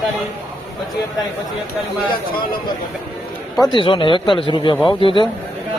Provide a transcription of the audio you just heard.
25 41 25 41. 2541 રૂપિયા ભાવ થયો છે.